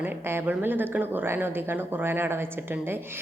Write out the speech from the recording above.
Table മേൽ ഇതൊക്കെയാണ് ഖുർആൻ ഒതുക്കാണ്ട് ഖുർആൻ അവിടെ വെച്ചിട്ടുണ്ട്.